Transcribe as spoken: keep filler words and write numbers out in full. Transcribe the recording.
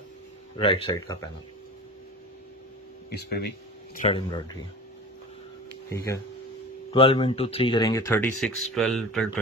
Right side का panel, इस पे भी थ्रेड एम्ब्रॉयडरी है, ठीक है। Twelve into three करेंगे thirty six, twelve twelve.